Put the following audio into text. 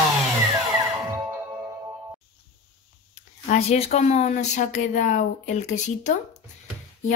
Así es como nos ha quedado el quesito. Y